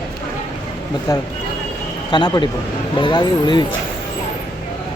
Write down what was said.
ಬರ್ತಾರೆ. ಖಾನಾಪುರ ಡಿಪೋ, ಬೆಳಗಾವಿ ಉಳವಿ.